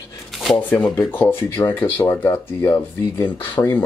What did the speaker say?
Coffee, I'm a big coffee drinker, so I got the vegan creamer.